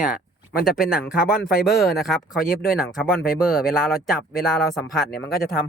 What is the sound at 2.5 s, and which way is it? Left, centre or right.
Speech, left.